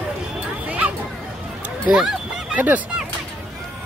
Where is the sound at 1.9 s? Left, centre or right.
Centre.